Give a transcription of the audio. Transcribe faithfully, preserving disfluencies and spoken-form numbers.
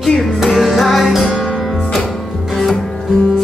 Give me life.